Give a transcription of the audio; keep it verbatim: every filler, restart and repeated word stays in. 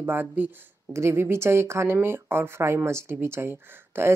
बाद भी ग्रेवी भी चाहिए खाने में और फ्राई मछली भी चाहिए। तो।